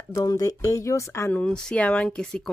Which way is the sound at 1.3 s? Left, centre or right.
Centre.